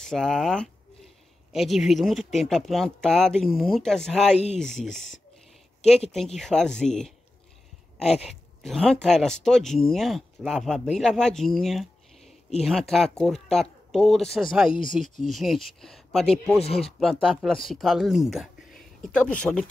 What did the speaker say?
É devido muito tempo, tá plantada em muitas raízes. O que que tem que fazer? É arrancar elas todinha, lavar bem lavadinha e arrancar, cortar todas essas raízes aqui, gente, para depois replantar, para elas ficarem lindas. Então, pessoal,